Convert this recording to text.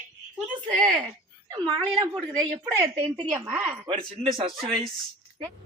புதுசு மாலையெல்லாம் போட்டுக்குதே, எப்படா எடுத்தேன்னு தெரியாம? ஒரு சின்ன சர்ப்ரைஸ்.